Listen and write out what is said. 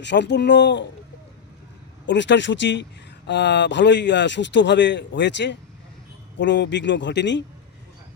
সম্পূর্ণ অনুষ্ঠান সূচি ভালোই সুস্থভাবে হয়েছে, কোনো বিঘ্ন ঘটেনি।